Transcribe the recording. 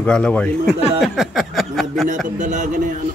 Galaway. Yung mga binatang dalaga na yan.